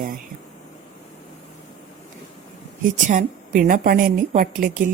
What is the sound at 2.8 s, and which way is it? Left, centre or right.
A woman's voice, right.